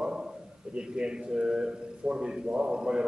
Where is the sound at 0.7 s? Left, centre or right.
Centre.